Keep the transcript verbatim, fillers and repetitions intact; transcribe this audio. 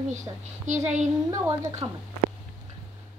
Hier zijn no other comment.